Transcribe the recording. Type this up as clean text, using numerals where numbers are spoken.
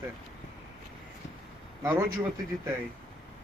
Народжувати дітей.